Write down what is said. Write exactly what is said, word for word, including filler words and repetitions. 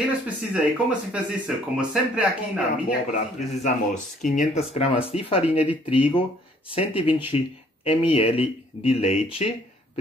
Que nós precisa e como se faz isso? Como sempre aqui na minha abóbora, precisamos quinhentas gramas de farinha de trigo, cento e vinte mililitros de leite.